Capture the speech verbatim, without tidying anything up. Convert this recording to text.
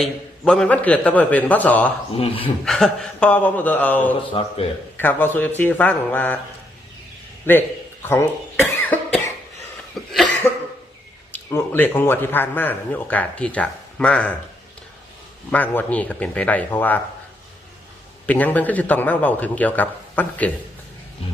บ่แม่นวันเกิดแต่ว่าเป็นพศ อืม เพราะว่าผมเอา พศเกิด ครับเอาสู่ FC ฟังว่า เลขของ เลขของงวดที่ผ่านมานะมีโอกาสที่จะมา มางวดนี้ก็เป็นไปได้ เพราะว่า เป็นหยังเพิ่นก็จะต้องมาเว้าถึงเกี่ยวกับวันเกิด